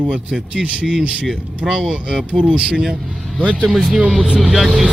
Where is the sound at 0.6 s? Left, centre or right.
Right.